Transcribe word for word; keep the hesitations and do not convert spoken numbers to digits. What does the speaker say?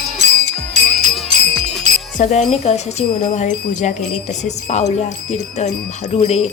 सगळ्यांनी कळशाची मनोभावे पूजा केली. तसेच पावल्या, कीर्तन, भारुडे.